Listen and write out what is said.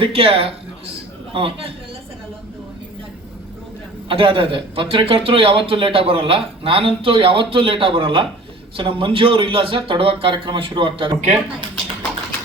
ಅದಕ್ಕೆ ಅದೇ ಪತ್ರಕರ್ತರು ಯಾವತ್ತೂ ಲೇಟಾಗಿ ಬರಲ್ಲ, ನಾನಂತೂ ಯಾವತ್ತೂ ಲೇಟಾಗಿ ಬರಲ್ಲ. ಸೊ ನಮ್ಮ ಮಂಜು ಅವರು ಇಲ್ಲ ಸರ್, ತಡವಾಗಿ ಕಾರ್ಯಕ್ರಮ ಶುರು ಆಗ್ತಾ ಇದೆ. ಓಕೆ.